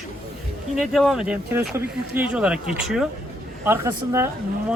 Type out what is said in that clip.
Yine devam edelim. Teleskopik yükleyici olarak geçiyor. Arkasında